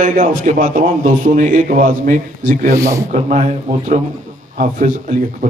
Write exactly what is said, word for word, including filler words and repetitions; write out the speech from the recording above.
जाएगा। उसके बाद तमाम दोस्तों ने एक आवाज़ में जिक्र अल्लाह करना है। मोहतरम हाफिज़ अली अकबर।